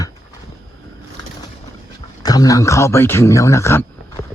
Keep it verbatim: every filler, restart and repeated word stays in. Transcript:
กำลังเข้าไปถึงแล้วนะครับ